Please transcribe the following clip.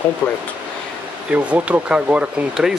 Completo. Eu vou trocar agora com 3